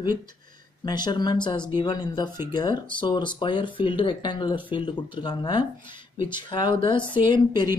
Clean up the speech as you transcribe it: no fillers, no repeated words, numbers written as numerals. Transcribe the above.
With measurements as given in the figure. So ஒரு square field, rectangular field கொடுத்துருக்காங்க, which have the same.